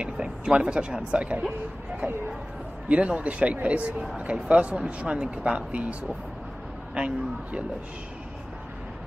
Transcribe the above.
Anything. Do you mind if I touch your hand? Is that okay? Yeah. Okay. You don't know what this shape is. Okay, first I want you to try and think about the sort of angular.